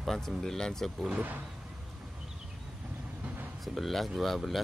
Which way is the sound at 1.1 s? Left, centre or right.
Right.